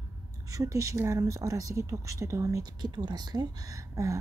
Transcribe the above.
Shu teshiklarimiz orasiga to'qishda davom etib ketaverasizlar.